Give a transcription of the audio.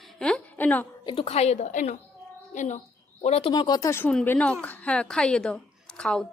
হ্যাঁ, এ নাও, একটু খাইয়ে দাও, এনো এনো, ওরা তোমার কথা শুনবে না। হ্যাঁ, খাইয়ে দাও, খাও।